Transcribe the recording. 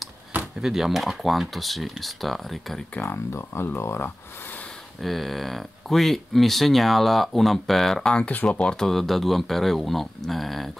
E vediamo a quanto si sta ricaricando. Allora, qui mi segnala 1 ampere anche sulla porta da 2 ampere 1.